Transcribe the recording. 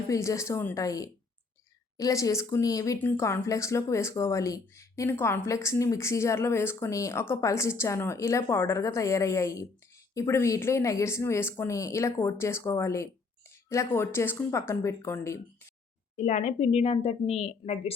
పీల్చేస్తూ ఉంటాయి. ఇలా చేసుకుని వీటిని కార్న్ఫ్లెక్స్లోకి వేసుకోవాలి. నేను కార్న్ఫ్లెక్స్ని మిక్సీ జార్లో వేసుకొని ఒక పల్స్ ఇచ్చాను. ఇలా పౌడర్గా తయారయ్యాయి. ఇప్పుడు వీటిలో ఈ నగెట్స్ని వేసుకొని ఇలా కోట్ చేసుకోవాలి. ఇలా కోట్ చేసుకుని పక్కన పెట్టుకోండి. ఇలానే పిండినంతటిని నగ్గెట్స్.